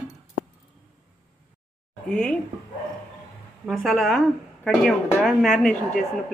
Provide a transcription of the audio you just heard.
ఈ మసాలా కడిగాము కదా, మ్యారినేషన్ చేసిన.